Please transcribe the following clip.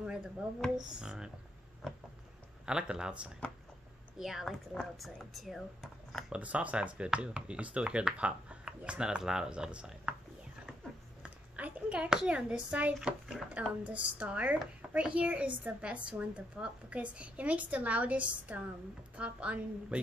More of the bubbles. All right. I like the loud side. Yeah, I like the loud side too. But the soft side's good too. You still hear the pop. Yeah. It's not as loud as the other side. Yeah. I think actually on this side, the star right here is the best one to pop because it makes the loudest pop on. But